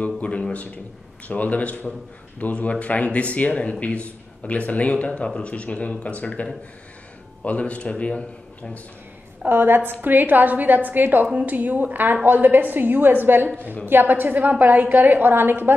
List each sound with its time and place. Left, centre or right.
0.0 s speech: left
7.4 s speech: left
9.5 s a woman's voice: right